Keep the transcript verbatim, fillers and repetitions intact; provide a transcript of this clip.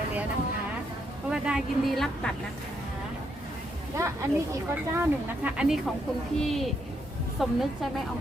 แล้วนะคะพวดายินดีรับตัดนะคะ และอันนี้อีกก็เจ้าหนึ่งนะคะ อันนี้ของคุณพี่ สมนึกใช่ไหม?